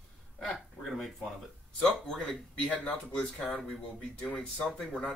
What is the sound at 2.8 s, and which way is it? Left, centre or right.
Speech, left.